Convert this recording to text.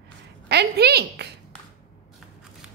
And pink.